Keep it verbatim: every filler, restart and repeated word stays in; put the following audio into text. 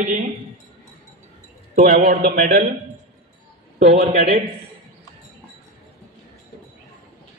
To award the medal to our cadets.